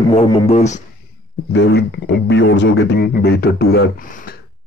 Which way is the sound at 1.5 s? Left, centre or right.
Left.